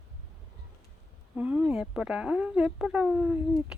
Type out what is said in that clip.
예뻐라. 아, 예뻐라. 이렇게.